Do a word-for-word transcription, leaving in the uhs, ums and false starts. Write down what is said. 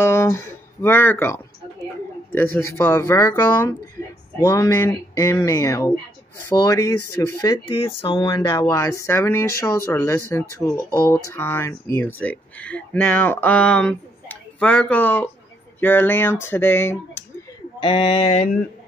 Virgo. This is for Virgo, woman and male, forties to fifties, someone that watches seventies shows or listen to old time music. Now, um, Virgo, you're a lamb today, and